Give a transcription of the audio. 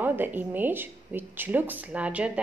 The image which looks larger.